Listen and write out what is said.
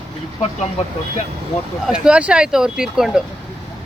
29 ವರ್ಷ, 30 ವರ್ಷ. ಅಷ್ಟು ವರ್ಷ ಆಯ್ತು ಅವ್ರು ತೀರ್ಕೊಂಡು.